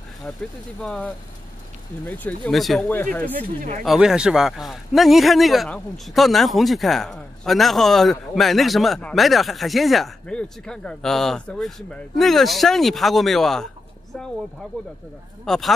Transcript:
啊，别的地方也没去，没去。到威海市里面。啊，威海市玩。那您看那个到南洪去看啊，南洪买那个什么，买点海鲜去。没有去看看。啊，稍微去买。那个山你爬过没有啊？山我爬过的这个。啊，爬。